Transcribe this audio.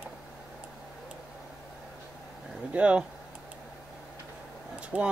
There we go. That's one.